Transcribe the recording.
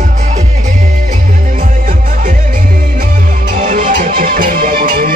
का चक्कर बाबू भैया।